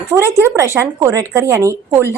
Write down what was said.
नागपूर येथील प्रशांत कोरटकर यांनी कोल्हा.